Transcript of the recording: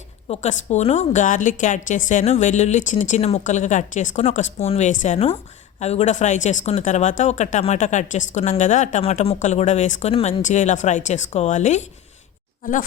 ఒక spoon garlic add చేశాను. వెల్లుల్లి చిన్న చిన్న ముక్కలుగా కట్ చేసుకొని ఒక స్పూన్ వేసాను. అవి కూడా ఫ్రై చేసుకున్న తర్వాత ఒక టమాటా కట్ చేసుకున్నాం కదా, ఆ టమాటా ముక్కలు కూడా వేసుకొని మంచిగా ఇలా ఫ్రై చేసుకోవాలి. అలా.